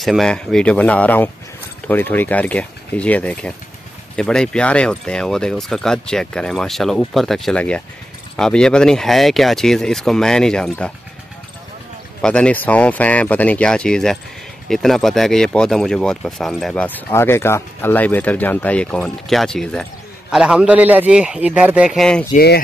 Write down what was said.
से मैं वीडियो बना रहा हूँ थोड़ी थोड़ी करके। ये देखें, ये बड़े ही प्यारे होते हैं। वो देखें उसका कद चेक करें, माशाल्लाह ऊपर तक चला गया। अब ये पता नहीं है क्या चीज़, इसको मैं नहीं जानता, पता नहीं सौंफ है, पता नहीं क्या चीज़ है। इतना पता है कि ये पौधा मुझे बहुत पसंद है, बस आगे का अल्लाह ही बेहतर जानता है ये कौन क्या चीज़ है। अल्हम्दुलिल्लाह जी, इधर देखें ये।